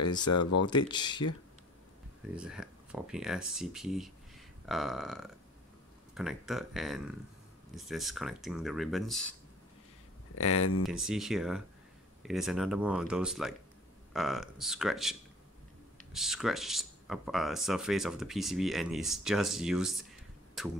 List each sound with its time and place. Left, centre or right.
0.2 s speech: left
0.8 s speech: centre
2.3 s speech: centre
10.3 s speech: left
10.8 s speech: centre